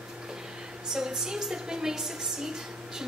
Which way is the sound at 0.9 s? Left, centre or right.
Centre.